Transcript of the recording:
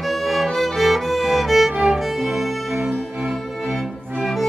(no speech)